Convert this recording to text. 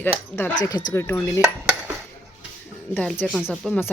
ಈಗ ದಾಲ್ಚಕ್ಕೆ ಹೆಚ್ಕೊಟ್ಕೊಂಡಿನಿ. ದಾಲ್ಚಕ್ಕೆ ಒಂದು ಸ್ವಲ್ಪ ಮಸಾಲೆ.